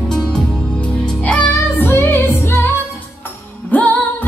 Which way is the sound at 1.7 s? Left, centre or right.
Left.